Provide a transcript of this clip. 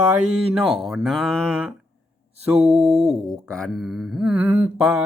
หน่อนา สู้กั๋นไป